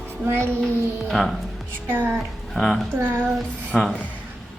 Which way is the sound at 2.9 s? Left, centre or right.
Right.